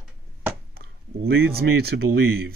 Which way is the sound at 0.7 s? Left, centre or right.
Right.